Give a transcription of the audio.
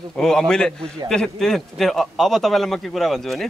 हो, मैले अब तपाईँलाई म के कुरा भन्छु भने।